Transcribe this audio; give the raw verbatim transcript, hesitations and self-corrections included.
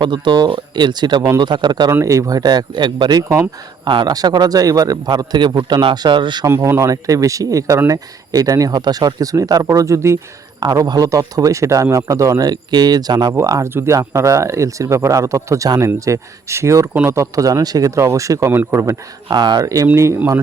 আপাতত এলসিটা বন্ধ থাকার কারণে এই ভয়টা এক- একবারেই কম। আর আশা করা যায় এবার ভারত থেকে ভুট্টা না আসার সম্ভাবনা অনেকটাই বেশি, এই কারণে এটা নিয়ে হতাশ হওয়ার কিছু নেই। তারপরেও যদি আরও ভালো তথ্য পাই সেটা আমি আপনাদের অনেকে জানাবো। আর যদি আপনারা এলসির ব্যাপারে আরও তথ্য জানেন, যে শিওর কোনো তথ্য জানেন, সেক্ষেত্রে অবশ্যই কমেন্ট করবেন। আর এমনি মানুষ।